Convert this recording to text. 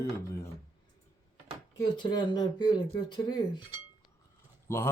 Diyordu yani. Götürenler böyle götürüyor. Lahana.